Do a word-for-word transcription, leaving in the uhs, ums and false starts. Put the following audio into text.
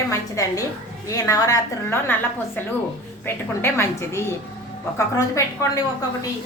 మంచిదండి. ఈ నవరాత్రుల్లో నల్ల పూసలు పెట్టుకుంటే మంచిది. ఒక్కొక్క రోజు పెట్టుకోండి ఒక్కొక్కటి.